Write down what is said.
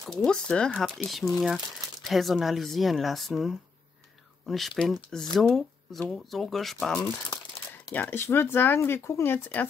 Große habe ich mir personalisieren lassen. Und ich bin so, so, so gespannt. Ja, ich würde sagen, wir gucken jetzt erst.